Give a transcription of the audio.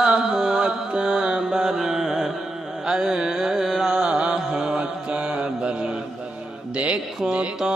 अकबर, अल्लाह अकबर। देखो तो।